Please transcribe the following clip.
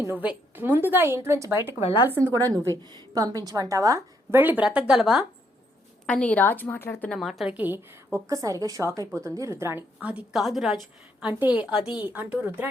నువ్వే, ముందుగా ఇంట్లోంచి బయటకు వెళ్లాల్సింది కూడా నువ్వే. పంపించమంటావా? వెళ్ళి బ్రతకగలవా అని రాజ్ మాట్లాడుతున్న మాటలకి ఒక్కసారిగా షాక్ అయిపోతుంది రుద్రాణి. అది కాదు రాజ్, అంటే అది అంటూ రుద్రాణి.